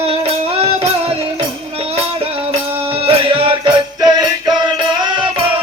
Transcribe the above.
கணபதி முன்னாடவா. கச்சை.